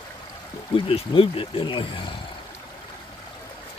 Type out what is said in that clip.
We just moved it, didn't we?